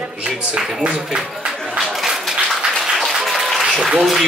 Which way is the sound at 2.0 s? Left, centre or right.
Centre.